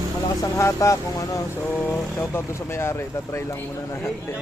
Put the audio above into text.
Malakas ang hatak kung ano. So, shoutout doon sa may-ari. Tatry lang muna natin.